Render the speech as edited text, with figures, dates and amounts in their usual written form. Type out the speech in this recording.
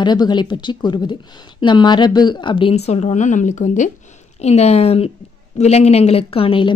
மரபுகளை பற்றி கூறுவது. இந்த மரபு அப்படின்னு சொல்கிறோன்னா நம்மளுக்கு வந்து இந்த விலங்கினங்களுக்கான.